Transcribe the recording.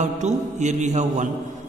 2, here we have 1.